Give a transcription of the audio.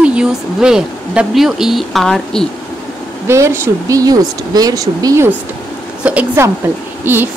Use were, W-E-R-E. Were should be used, were should be used. So example, if